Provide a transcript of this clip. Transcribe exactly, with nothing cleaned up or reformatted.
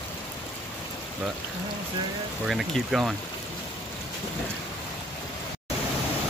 But we're gonna keep going.